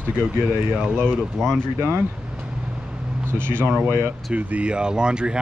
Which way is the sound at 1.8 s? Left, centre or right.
Right.